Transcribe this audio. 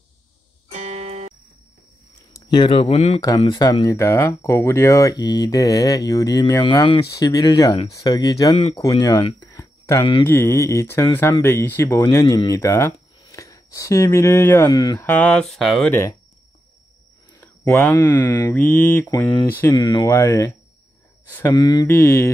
여러분 감사합니다. 고구려 2대 유리명왕 11년 서기전 9년 당기 2325년입니다. 11년 하사흘에 왕위군신왈 선비.